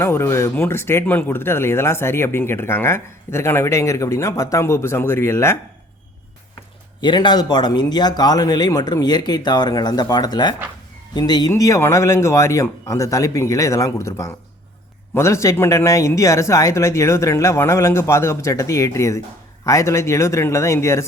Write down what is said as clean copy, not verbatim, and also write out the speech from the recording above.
ஒரு 3 ஸ்டேட்மெண்ட் கொடுத்துட்டு அதில் எதெல்லாம் சரி அப்படின்னு கேட்டிருக்காங்க. இதற்கான விடை எங்கே இருக்குது அப்படின்னா 10ஆம் வகுப்பு சமூக அறிவியலில் இரண்டாவது பாடம் இந்தியா காலநிலை மற்றும் இயற்கை தாவரங்கள், அந்த பாடத்தில் இந்த இந்திய வனவிலங்கு வாரியம் அந்த தலைப்பின் கீழே இதெல்லாம் கொடுத்துருப்பாங்க. முதல் ஸ்டேட்மெண்ட் என்ன? இந்திய அரசு 1972 வனவிலங்கு பாதுகாப்பு சட்டத்தை இயற்றியது. 1972 தான் இந்திய அரசு.